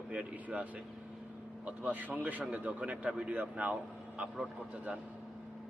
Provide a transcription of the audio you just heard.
Copyright issue আসে, অথবা সঙ্গে সঙ্গে যখন একটা ভিডিও আপনি আপলোড করতে যান।